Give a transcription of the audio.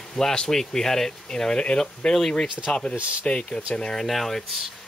Last week we had it, you know, it barely reached the top of this stake that's in there, and now it's